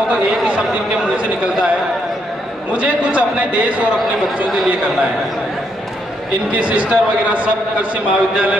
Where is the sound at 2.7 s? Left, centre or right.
Right.